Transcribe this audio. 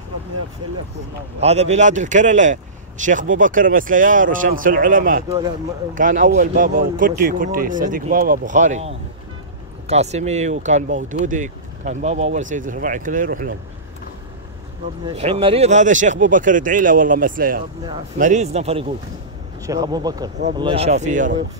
ربنا يغفر لكم. هذا بلاد الكرلة، الشيخ أبو بكر مسليار وشمس العلماء كان أول بابا، وكتي صديق بابا بخاري قاسمي، وكان مودودي، كان بابا أول سيد الرفاعي كله يروح لهم. الحين مريض هذا الشيخ أبو بكر، ادعي له والله مسليار مريض نفر يقول شيخ أبو بكر الله يشافيه يا رب.